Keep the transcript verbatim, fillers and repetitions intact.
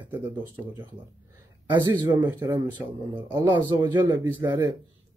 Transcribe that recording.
Də dost olacaqlar. Əziz və möhtərəm müsəlmanlar, Allah Azza və Cəllə bizləri